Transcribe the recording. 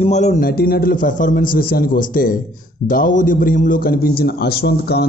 సినిమాలో నటీనటుల పెర్ఫార్మెన్స్ విషయానికి వస్తే దావూద్ ఇబ్రహీంలో కనిపించిన అశ్వంత్ ఖాన్.